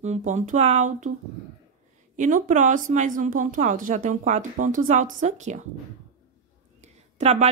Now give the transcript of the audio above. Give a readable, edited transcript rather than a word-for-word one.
Um ponto alto. E no próximo, mais um ponto alto. Já tenho 4 pontos altos aqui, ó. Trabalho.